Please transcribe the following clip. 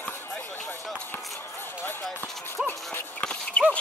Nice one, by yourself. All right side.